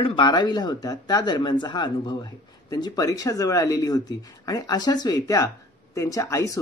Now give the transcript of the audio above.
12वीला होत्या त्या दरम्यानचा हा अनुभव आहे. त्यांची परीक्षा जवळ आलेली होती आणि अशाच वेळी त्या त्यांच्या आईसोबत.